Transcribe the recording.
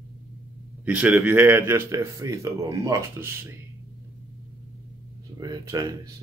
He said, if you had just that faith of a mustard seed, it's a very tiny seed.